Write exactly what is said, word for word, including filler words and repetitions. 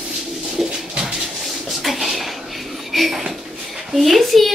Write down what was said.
Hier zie je.